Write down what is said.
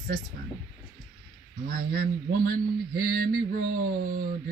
This one. I am woman, hear me roar.